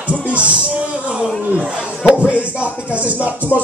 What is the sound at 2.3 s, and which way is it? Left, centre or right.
Speech, right.